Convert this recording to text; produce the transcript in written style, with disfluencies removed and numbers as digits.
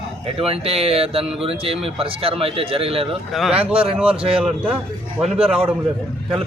ఎటువంటి దాని గురించి ఏమి పరిష్కారం అయితే జరగలేదు. బ్యాంకులో రెన్యువల్ చేయాలంటే 1B రావడం లేదు.